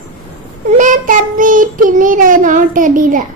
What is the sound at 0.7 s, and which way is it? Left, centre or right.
Child singing, right.